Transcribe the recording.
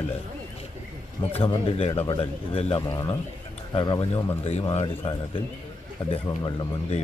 മുഖ്യമന്ത്രിയുടെ ഇടപെടൽ, ഇതെല്ലാമാണ്. റവന്യൂ മന്ത്രിയും ആ അടിസ്ഥാനത്തിൽ അദ്ദേഹം മുൻകൈ.